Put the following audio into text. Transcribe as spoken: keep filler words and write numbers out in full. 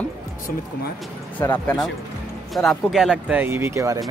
Sumit Kumar. Sir आपका नाम? Sir आपको क्या लगता है ईवी के बारे में?